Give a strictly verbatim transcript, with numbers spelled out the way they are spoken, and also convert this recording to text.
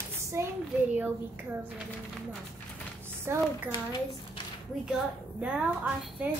Same video because I don't know. So guys, we got now I finished.